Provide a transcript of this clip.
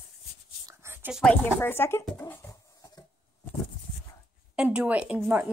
Just wait here for a second. And do it in my.